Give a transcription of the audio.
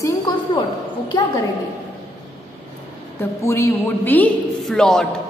Sink or float? वो क्या करेगी? The puri would be float.